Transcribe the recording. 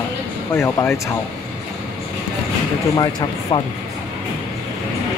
可以把来炒，这就卖炒饭。